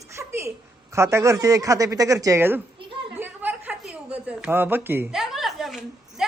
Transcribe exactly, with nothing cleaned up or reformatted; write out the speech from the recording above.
खाती. खात्या घरचे, खात्या पित्या घरचे आहे का तू? ढीगभर खाती उगच. हा, बघ की. द्या गुलाबजामुन द्या.